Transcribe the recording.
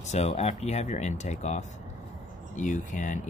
So after you have your intake off, you can